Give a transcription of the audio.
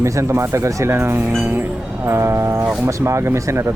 Minsan tumatagal sila ng kung mas maaga minsan.